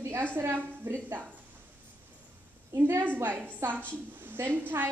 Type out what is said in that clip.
The Asura Vritra. Indra's wife, Sachi, then tied